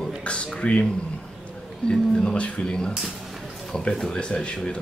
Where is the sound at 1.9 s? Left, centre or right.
Centre.